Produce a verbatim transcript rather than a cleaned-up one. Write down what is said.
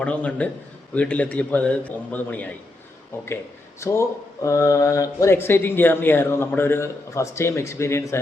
പടവും കണ്ട് വീട്ടിലെത്തിയപ്പോൾ അതായത് ഒമ്പത് മണിയായി. ഓക്കെ, സോ ഒരു എക്സൈറ്റിംഗ് ജേർണി ആയിരുന്നു. നമ്മുടെ ഒരു first time experience.